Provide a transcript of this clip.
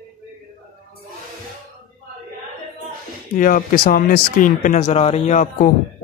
ये आपके सामने स्क्रीन पे नज़र आ रही है आपको।